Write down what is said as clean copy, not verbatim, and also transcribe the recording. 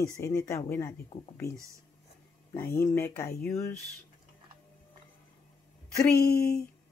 Anytime when I dey cook beans, na him make I use 3.